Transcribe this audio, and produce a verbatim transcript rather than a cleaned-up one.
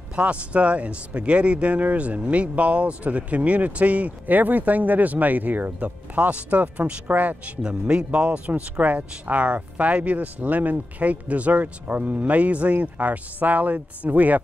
Pasta and spaghetti dinners and meatballs to the community. Everything that is made here, the pasta from scratch, the meatballs from scratch, our fabulous lemon cake desserts are amazing, our salads. We have